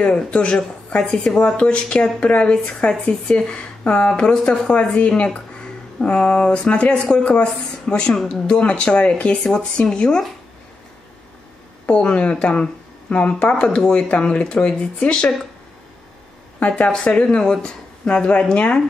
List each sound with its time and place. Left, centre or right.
0.0 s speech: left
11.8 s speech: left
16.5 s a woman's voice: left